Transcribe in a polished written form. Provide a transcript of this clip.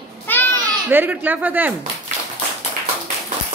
Very good, clap for them.